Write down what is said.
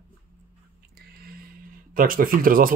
Так что фильтр заслуживает.